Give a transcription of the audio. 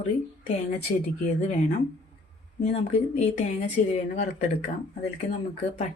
മുറി തേങ്ങ ചെരുകിയത് വേണം. ഇനി നമുക്ക് ഈ തേങ്ങ ചെരുവേനെ വറുത്തെടുക്കാം. അതിലേക്ക് നമുക്ക്